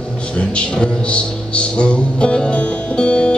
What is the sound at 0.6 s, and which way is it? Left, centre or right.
Music, left.